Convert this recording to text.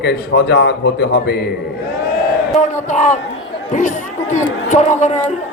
সজাগ হতে হবে। নেতা 20 কোটি জনগণের।